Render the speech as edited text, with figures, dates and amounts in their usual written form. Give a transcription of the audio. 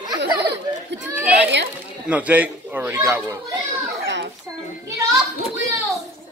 Nadia? No, Jake already got one. Get off the wheel!